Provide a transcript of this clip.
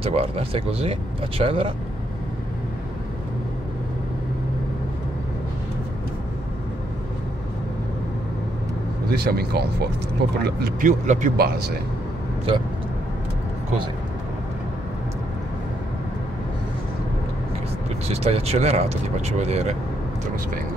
Guarda, stai così, accelera. Così siamo in comfort, proprio la più base, cioè, così. Tu se stai accelerato ti faccio vedere, te lo spengo.